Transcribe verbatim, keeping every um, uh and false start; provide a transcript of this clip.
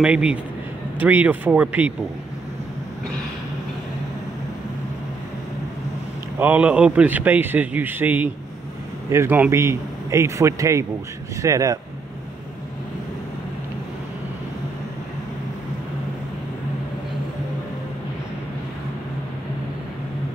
Maybe three to four people. All the open spaces you see is gonna be eight foot tables set up.